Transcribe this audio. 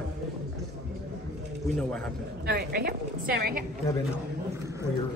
We know what happened. All right, right here. Stand right here. Devin, or your.